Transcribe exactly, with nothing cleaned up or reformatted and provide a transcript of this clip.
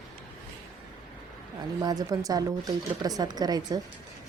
आणि माझं पण चालू होतं इकडं प्रसाद करायचं.